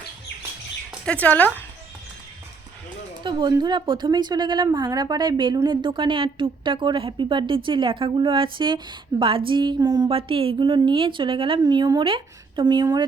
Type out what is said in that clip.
তো চলো। তো বন্ধুরা, প্রথমেই চলে গেলাম ভাংড়াপাড়ায় বেলুনের দোকানে, আর টুকটাক ওর হ্যাপি বার্থডের যে লেখাগুলো আছে, বাজি, মোমবাতি, এইগুলো নিয়ে চলে গেলাম মিও মোড়ে। তো মিও মোড়ে।